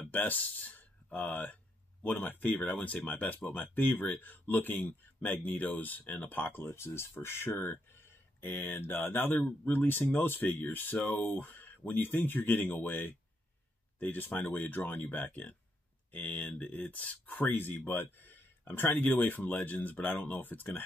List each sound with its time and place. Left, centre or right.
0.0 s speech: left
2.6 s speech: left